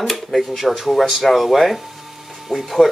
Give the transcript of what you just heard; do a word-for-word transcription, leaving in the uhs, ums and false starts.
Making sure our tool rest is out of the way, we put